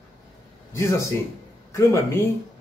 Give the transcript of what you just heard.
Diz assim: clama a mim